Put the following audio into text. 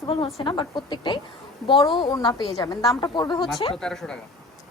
হচ্ছে না, বাট প্রত্যেকটাই বড় ওড়না পেয়ে যাবেন। দামটা পড়বে হচ্ছে মাত্র 1300 টাকা।